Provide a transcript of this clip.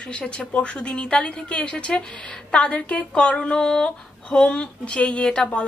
এসেছে, পরশুদিন ইতালি থেকে এসেছে, তাদেরকে করোনা হোম যে ইয়েটা বলা।